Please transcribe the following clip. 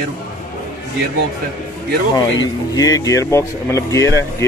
Gear box है, gear box. हाँ, ये गियर बॉक्स मतलब गियर है।